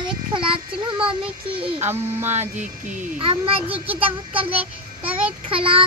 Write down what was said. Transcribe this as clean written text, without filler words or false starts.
खराब थी ना मम्मी की, अम्मा जी की। अम्मा जी की तबीयत खराब।